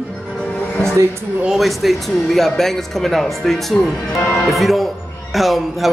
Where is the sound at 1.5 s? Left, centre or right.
Centre.